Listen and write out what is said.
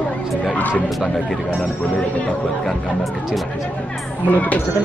Sehingga izin tetangga kiri kanan boleh ya kita buatkan kamar kecil lah di situ. Mulai dikerjakan.